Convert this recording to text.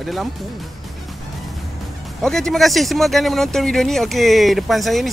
Ada lampu. Okey, terima kasih semua kerana menonton video ni. Okey, depan saya ni.